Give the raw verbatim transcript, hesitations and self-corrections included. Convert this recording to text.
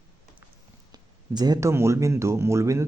যেহেতু মূলবিন্দু মূলবিন্দু।